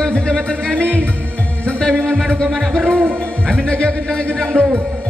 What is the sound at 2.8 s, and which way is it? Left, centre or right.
Music, right.